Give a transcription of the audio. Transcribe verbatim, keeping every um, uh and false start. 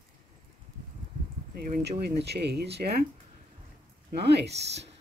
You're enjoying the cheese, yeah? Nice.